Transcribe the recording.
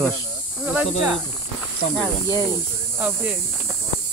We've got loads of Jack. No, you. Oh, you.